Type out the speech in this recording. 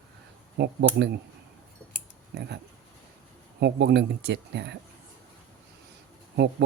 6บวก1นะครับ6บวก1เป็น7เนี่ย6บ